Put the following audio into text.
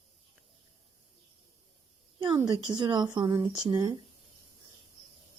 Yandaki zürafanın içine.